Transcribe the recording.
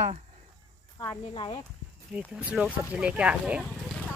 खाने लायक। कुछ लोग सब्जी लेके आ गए।